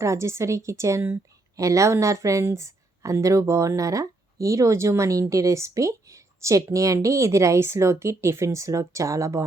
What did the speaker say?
Rajeshwari kitchen. ఎలా ఉన్నారు friends? అందరూ బాగున్నారా? ఈరోజు మన ఇంటి రెసిపీ చట్నీ అండి. ఇది రైస్లోకి, టిఫిన్స్లోకి చాలా బాగుంటుంది.